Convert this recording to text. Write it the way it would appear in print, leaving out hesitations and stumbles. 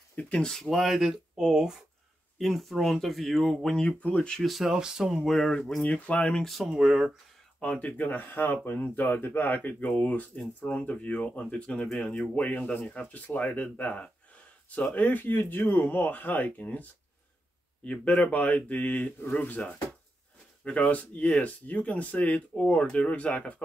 It can slide it off in front of you when you push yourself somewhere, when you're climbing somewhere, and it's gonna happen that the back it goes in front of you and it's gonna be on your way, and then you have to slide it back. So if you do more hikings, you better buy the rucksack, because yes, you can see it, or the rucksack, of